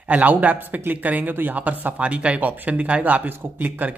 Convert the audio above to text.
Allowed apps पे click करेंगे तो यहाँ पर सफारी का एक ऑप्शन दिखाएगा, आप इसको क्लिक करके।